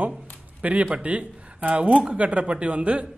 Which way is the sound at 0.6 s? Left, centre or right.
Right.